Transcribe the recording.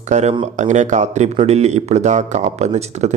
നമസ്കാരം. അങ്ങനെ കാത്തിരിപ്പിനൊടുവിൽ ഇപ്പോഴിതാ കാപ്പ എന്ന ചിത്രത്തിന്റെ.